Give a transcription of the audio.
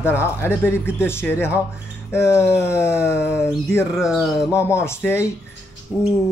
على بالي بقداش شاريها. ندير la marge تاعي.